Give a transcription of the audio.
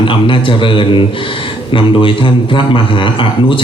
อำนาจเจริญ นำโดยท่านพระมหาอนุ